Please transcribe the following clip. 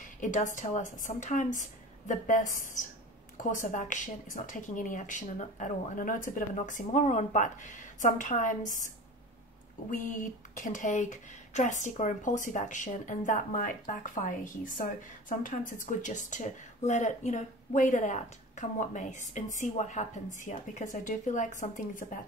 It does tell us that sometimes the best course of action is not taking any action at all. And I know it's a bit of an oxymoron, but sometimes we can take drastic or impulsive action and that might backfire here. So sometimes it's good just to let it, you know, wait it out, come what may, and see what happens here, because I do feel like something is about